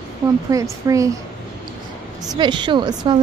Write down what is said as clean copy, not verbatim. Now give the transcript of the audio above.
1.3. It's a bit short as well,